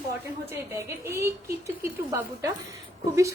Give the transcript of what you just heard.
Important হচ্ছে এই ব্যাগের এই কিটু কিটু বাবুটা খুবই।